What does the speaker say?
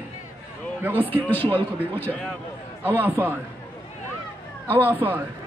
We are going to skip the show a little bit. Watch out. I want to fall. I want to fall.